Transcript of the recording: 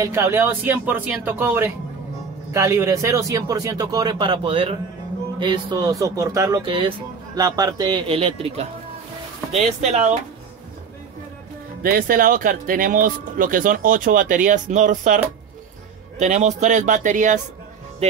El cableado 100% cobre, calibre 0, 100% cobre para poder esto soportar lo que es la parte eléctrica. De este lado tenemos lo que son 8 baterías Northstar. Tenemos 3 baterías de